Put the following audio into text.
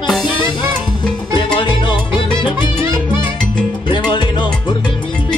Remolino, remolino.